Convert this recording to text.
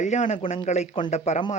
கல்யாண குணங்களைக் கொண்ட.